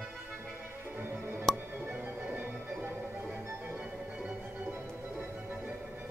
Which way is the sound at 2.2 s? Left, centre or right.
Right.